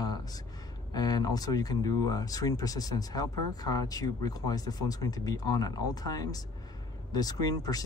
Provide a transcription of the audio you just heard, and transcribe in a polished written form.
And also you can do a screen persistence helper. CarTube requires the phone screen to be on at all times. The screen